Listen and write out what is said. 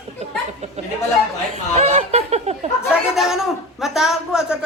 Hindi pala mabait, maalat. Sakit ang ano, mata ko at saka.